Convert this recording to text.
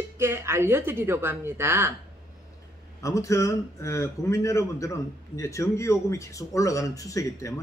쉽게 알려드리려고 합니다. 아무튼 국민 여러분들은 이제 전기요금이 계속 올라가는 추세이기 때문에.